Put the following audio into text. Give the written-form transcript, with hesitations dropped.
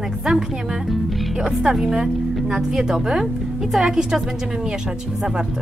Zamkniemy i odstawimy na 2 doby i co jakiś czas będziemy mieszać zawartość.